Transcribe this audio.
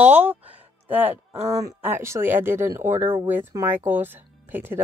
That actually I did an order with Michaels, picked it